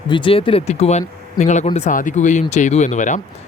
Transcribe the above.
വിജയത്തിലെത്തിക്കുവാൻ നിങ്ങളെക്കൊണ്ട് സാധിക്കുകയും ചെയ്തു എന്ന് വരാം.